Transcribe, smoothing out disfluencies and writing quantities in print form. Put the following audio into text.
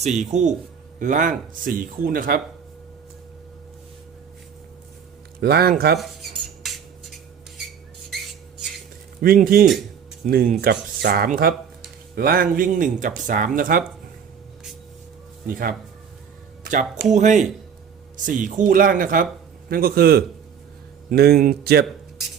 4 คู่ล่าง 4 คู่นะครับ ล่างครับ วิ่งที่ 1 กับ 3 ครับ ล่างวิ่ง 1 กับ 3 นะครับ นี่ครับ จับคู่ให้ 4 คู่ล่างนะครับ นั่นก็คือ 1 7